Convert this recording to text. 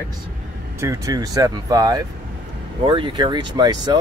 2275, or you can reach my cell